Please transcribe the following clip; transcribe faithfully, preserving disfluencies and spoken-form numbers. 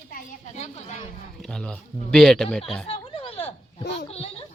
હાલો, બે ટમેટા.